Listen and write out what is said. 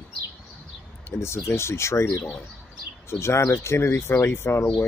And it's eventually traded on. So John F. Kennedy felt like he found a way.